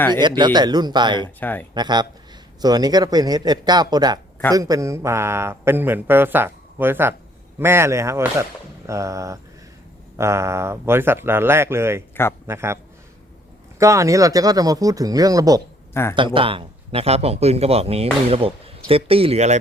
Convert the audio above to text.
XS แล้วแต่รุ่นไป ใช่ นะครับ ส่วนอันนี้ก็จะเป็น HS9 Product ครับ ซึ่งเป็นเหมือนบริษัทแม่เลยฮะบริษัทแรกเลย ครับ นะครับ ก็อันนี้เราก็จะมาพูดถึงเรื่องระบบ ต่างๆนะครับ ของปืนกระบอกนี้มีระบบ safety หรืออะไร